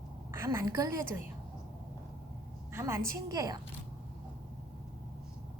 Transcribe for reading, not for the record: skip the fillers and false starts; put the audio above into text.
암 안 걸려줘요. 암 안 생겨요.